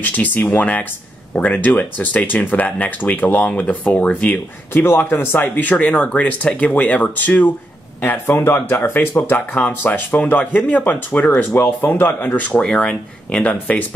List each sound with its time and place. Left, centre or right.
0.0 s speech: left
4.8 s speech: left
8.3 s speech: left
11.5 s speech: left
12.6 s speech: centre